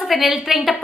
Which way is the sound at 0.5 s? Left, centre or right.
Centre.